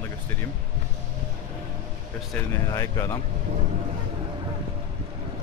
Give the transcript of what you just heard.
Da göstereyim. Gösterilmeye layık bir adam.